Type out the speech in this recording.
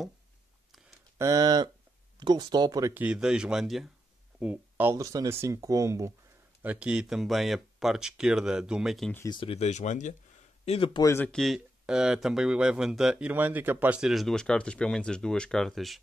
Goalstopper aqui da Islândia, o Alderson, assim como aqui também a parte esquerda do Making History da Islândia. E depois aqui também o Eleven da Irlanda, capaz de ter as duas cartas, pelo menos as duas cartas.